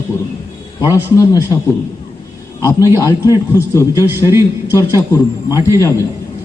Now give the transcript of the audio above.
করুন, পড়াশোনার নেশা করুন। আপনাকে আলটারনেট খুঁজতে হবে। যে শরীর চর্চা করুন, মাঠে যাবেন।